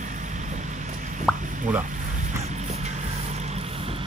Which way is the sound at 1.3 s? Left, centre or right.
Centre.